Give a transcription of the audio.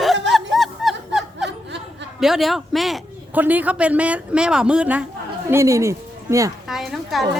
เดี๋ยวเดี๋ยวแม่ คนนี้เขาเป็นแม่บ่าวมืดนะ นี่นี่นี่เนี่ย ไอ้น้องกัน.